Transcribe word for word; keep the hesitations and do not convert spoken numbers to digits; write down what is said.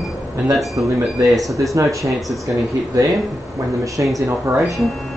And that's the limit there, so there's no chance it's going to hit there when the machine's in operation.